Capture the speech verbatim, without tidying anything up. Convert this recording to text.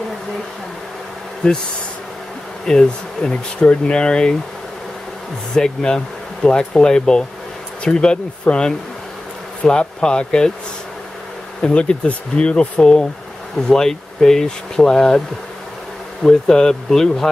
This is an extraordinary Zegna black label, three button front, flap pockets, and look at this beautiful light beige plaid with a blue high.